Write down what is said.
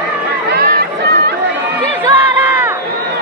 Tesoura!